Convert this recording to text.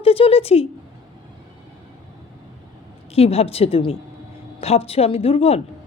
চলেছি? কি ভাবছো তুমি? ভাবছো আমি দুর্বল?